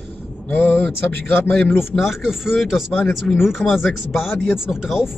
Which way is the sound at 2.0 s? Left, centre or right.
Centre.